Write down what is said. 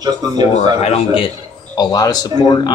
for I don't get a lot of support.